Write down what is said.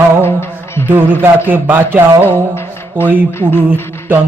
দুর্গাকে বাঁচাও ওই পুরুষতন্ত্র।